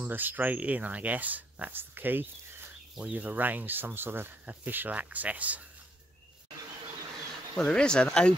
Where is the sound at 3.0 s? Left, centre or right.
Right.